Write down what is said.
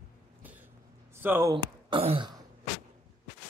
So.